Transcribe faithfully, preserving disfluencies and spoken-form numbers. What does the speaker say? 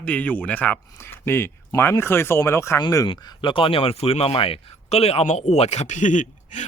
ดีอยู่นะครับ นี่ไม้มันเคยโทรมไปแล้วครั้งหนึ่ง แล้วก็เนี่ยมันฟื้นมาใหม่ ก็เลยเอามาอวดครับพี่